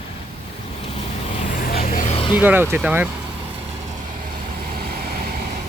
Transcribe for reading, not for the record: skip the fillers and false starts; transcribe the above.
কি করা উচিত আমার?